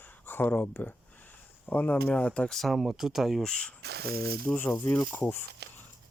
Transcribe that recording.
Choroby. Ona miała tak samo tutaj już dużo wilków.